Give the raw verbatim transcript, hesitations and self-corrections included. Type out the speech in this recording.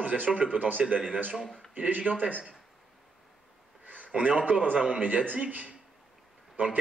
Je vous assure que le potentiel d'aliénation, il est gigantesque. On est encore dans un monde médiatique dans lequel